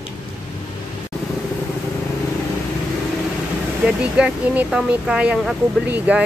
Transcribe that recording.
Jadi guys, ini Tomica yang aku beli guys.